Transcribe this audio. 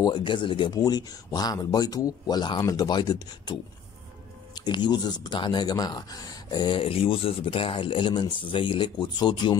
الجاز اللي جابهولي، وهعمل by 2 ولا هعمل divided 2. ال uses بتاعنا يا جماعة، ال uses بتاع ال elements زي liquid sodium.